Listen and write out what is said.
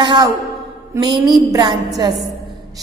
Have many branches.